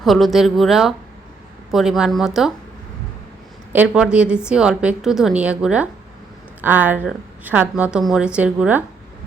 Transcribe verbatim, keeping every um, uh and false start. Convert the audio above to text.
হলুদের গুঁড়া পরিমাণ মতো। এরপর দিয়ে দিচ্ছি অল্প একটু ধনিয়া গুঁড়া আর স্বাদ মতো মরিচের গুঁড়া।